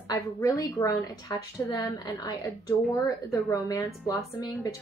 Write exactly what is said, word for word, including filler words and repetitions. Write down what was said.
I've really grown attached to them, and I adore the romance blossoming between